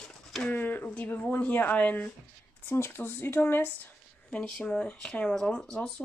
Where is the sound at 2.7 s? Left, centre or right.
Left.